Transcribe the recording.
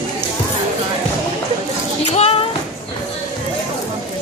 喜欢。